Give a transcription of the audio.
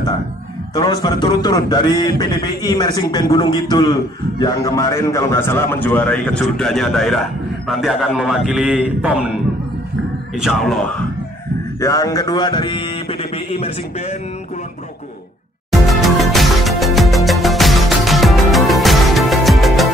Terus berturut-turut dari PDBI Marching Band Gunung Kidul yang kemarin kalau nggak salah menjuarai kejurdanya daerah, nanti akan mewakili POM insya Allah. Yang kedua dari PDBI Marching Band Kulon Progo.